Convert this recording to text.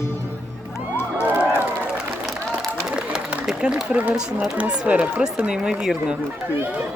Яка неперевершена атмосфера, просто неймовірно.